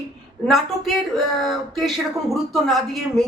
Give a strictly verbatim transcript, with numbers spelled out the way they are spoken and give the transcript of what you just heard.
নাটকের কে সেরকম গুরুত্ব না দিয়ে।